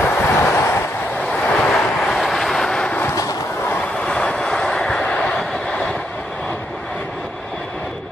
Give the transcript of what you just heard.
(no speech)